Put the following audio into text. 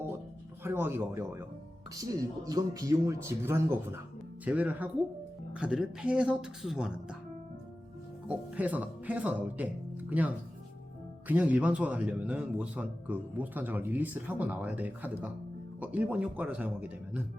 활용하기가 어려워요. 확실히 이건 비용을 지불한 거구나. 제외를 하고 카드를 패에서 특수 소환한다. 패에서 나올 때 그냥 일반 소환하려면은 몬스터 한 장을 릴리즈를 하고 나와야 될 카드가 1번 효과를 사용하게 되면은.